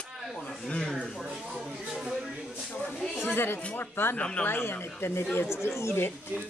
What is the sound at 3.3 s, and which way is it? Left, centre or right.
Speech, left.